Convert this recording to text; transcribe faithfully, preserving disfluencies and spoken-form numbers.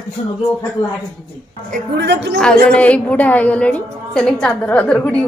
ଆଉ ଜଣେ ଏଇ ବୁଢା ହେଇଗଲେଣି, ସେ ନେଇକି ଚାଦର ଫାଦର ଗୁଡି।